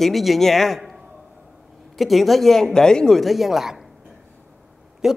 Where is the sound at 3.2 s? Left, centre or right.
Centre.